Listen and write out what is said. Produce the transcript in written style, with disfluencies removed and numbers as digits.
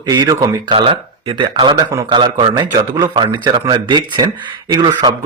এইরকমই কালার, এতে আলাদা কোনো কালার করা নাই। যতগুলো ফার্নিচার আপনারা দেখছেন এগুলো সবগুলো।